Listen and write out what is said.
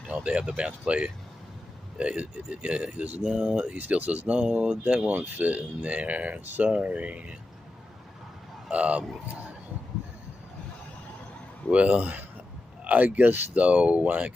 They have the bands play. He says, no. He still says, no, that won't fit in there. Sorry. Well, I guess, though, when it